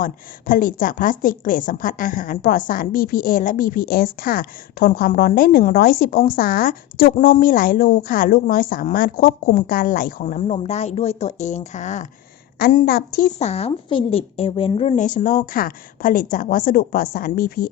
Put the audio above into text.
ผลิตจากพลาสติกเกรดสัมผัสอาหารปลอดสาร BPA และ BPS ค่ะ ทนความร้อนได้ 110 องศา จุกนมมีหลายรูค่ะ ลูกน้อยสามารถควบคุมการไหลของน้ำนมได้ด้วยตัวเองค่ะ อันดับที่ 3 Philips Avent รุ่น Natural ค่ะ ผลิตจากวัสดุปลอดสาร BPA